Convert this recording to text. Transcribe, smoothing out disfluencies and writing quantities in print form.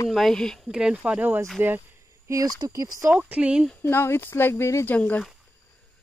My grandfather was there. He used to keep so clean. Now it's like very jungle.